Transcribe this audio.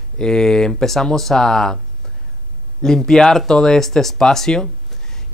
Empezamos a limpiar todo este espacio.